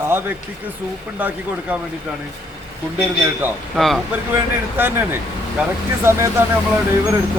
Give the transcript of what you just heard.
ആ വ്യക്തിക്ക് സൂപ്പ് ഉണ്ടാക്കി കൊടുക്കാൻ വേണ്ടിയിട്ടാണ് കൊണ്ടുവരുന്നത് കേട്ടോ. മൂപ്പർക്ക് വേണ്ടി എടുത്ത തന്നെയാണ്. കറക്റ്റ് സമയത്താണ് നമ്മളെ ഡ്രൈവർ എടുത്തത്.